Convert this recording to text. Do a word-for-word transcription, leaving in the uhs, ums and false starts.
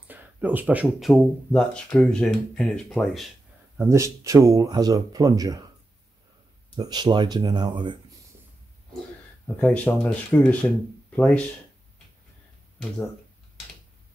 Little special tool that screws in in its place. And this tool has a plunger that slides in and out of it. Okay, so I'm gonna screw this in place of the